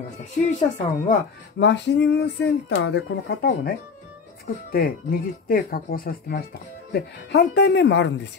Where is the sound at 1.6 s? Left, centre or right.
Left.